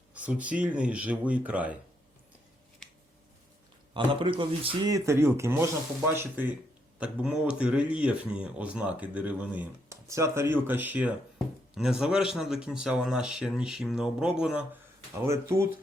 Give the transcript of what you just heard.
Суцільний живий край. А на прикладі цієї тарілки можна побачити, так би мовити, рельєфні ознаки деревини. Ця тарілка ще не завершена до кінця, вона ще нічим не оброблена, але тут